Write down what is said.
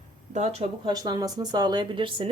Daha çabuk haşlanmasını sağlayabilirsiniz.